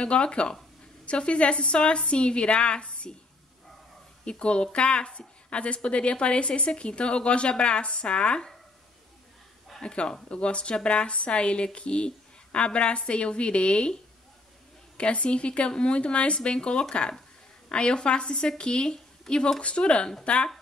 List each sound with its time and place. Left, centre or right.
0.0 s a woman's voice: left
4.2 s a woman's voice: left
9.9 s a woman's voice: left
15.0 s a woman's voice: left
19.6 s a woman's voice: left
20.3 s speech: left